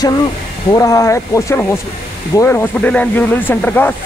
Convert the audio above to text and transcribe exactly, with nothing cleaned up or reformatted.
हो रहा है Kaushal Goyal hospital and urology centre का।